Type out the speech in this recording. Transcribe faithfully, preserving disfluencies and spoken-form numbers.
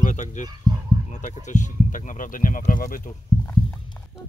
Tak gdzie no takie coś tak naprawdę nie ma prawa bytu.